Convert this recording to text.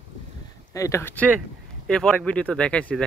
এটা হচ্ছে এরপর এক ভিডিওতে দেখাইছি।